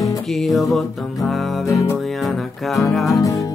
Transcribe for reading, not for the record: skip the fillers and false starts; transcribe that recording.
Que eu vou tomar vergonha na cara.